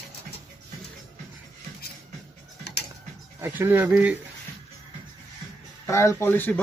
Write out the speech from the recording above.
Actually अभी trial policy.